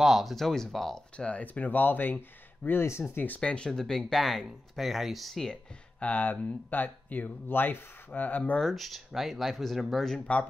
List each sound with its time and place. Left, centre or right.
0.0 s speech: centre
0.9 s speech: left
2.8 s speech: left
3.3 s speech: centre
3.7 s speech: centre
5.9 s speech: left
8.5 s speech: centre